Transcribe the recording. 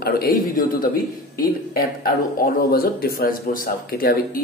আৰু এই ভিডিঅ'টোত আমি ইন, এট আৰু অনৰ মাজত ডিফাৰেঞ্চবোৰ চাম। কেতিয়া আমি।